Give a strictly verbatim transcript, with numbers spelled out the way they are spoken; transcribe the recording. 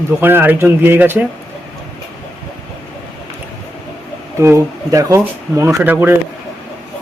দোকানে আরেকজন দিয়ে গেছে। তো দেখো মনসা ঠাকুরের।